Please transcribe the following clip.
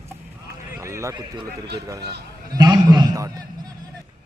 நல்லா குத்தி உள்ள திருப்பி இருக்காருங்க. Dot ball. Dot.